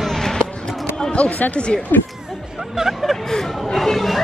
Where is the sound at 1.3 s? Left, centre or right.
Left.